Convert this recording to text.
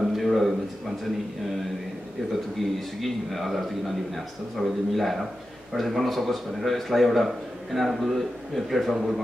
एउटा भन्छ नि, एक थुकी सुकी हजार थुकी नदी भने जस्तो सबैले मिलाएर एउटा चाहिँ बन्न सकोस् भनेर यसलाई एउटा एनआरएनको प्लेटफर्मको रूपमा।